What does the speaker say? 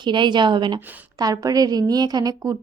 ক্ষীরাই যাওয়া হবে না। তারপরে রিনি এখানে।